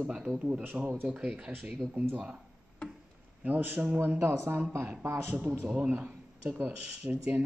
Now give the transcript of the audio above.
400多度的时候就可以开始一个工作了。然后升温到380度左右呢，这个时间。